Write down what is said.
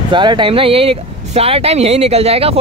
सारा टाइम ना यही, सारा टाइम यही निकल जाएगा।